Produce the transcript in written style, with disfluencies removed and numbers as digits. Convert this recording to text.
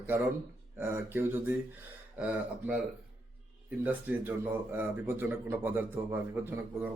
কারণ কেউ যদি আপনার ইন্ডাস্ট্রির জন্য বিপজ্জনক কোনো পদার্থ বা বিপজ্জনক কোনো